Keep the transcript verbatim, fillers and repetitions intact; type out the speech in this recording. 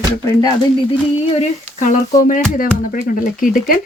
Print. അതിന്റെ ഇതിൽ ഈ ഒരു കളർ കോമ്പിനേഷൻ ഇതേ വന്നപ്പോഴേക്കുണ്ടല്ലേ കിടുക്കൻ.